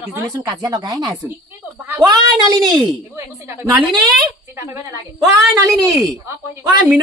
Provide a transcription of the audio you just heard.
দুজনীচোন কাজিয়া লগাই নাইচোন। ঐ নলিনী, নলিনী, ঐ নলিনী, ঐ।